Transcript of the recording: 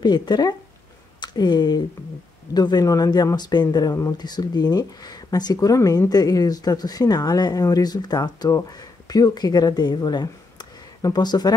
Ripetere, e dove non andiamo a spendere molti soldini, ma sicuramente il risultato finale è un risultato più che gradevole. Non posso fare